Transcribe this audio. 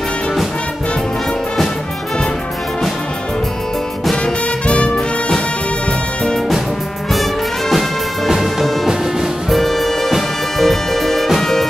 (no speech)